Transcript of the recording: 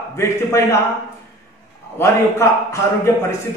వ్యక్తి పైన వారి యొక్క ఆరోగ్య పరిస్థితి.